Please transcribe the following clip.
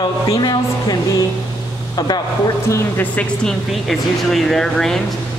Females can be about 14 to 16 feet is usually their range.